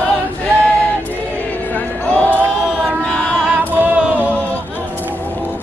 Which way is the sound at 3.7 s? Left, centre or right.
Centre.